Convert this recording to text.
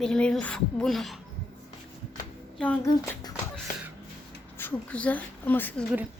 Benim evim bunu. Yangın tüpü var. Çok güzel ama siz görün.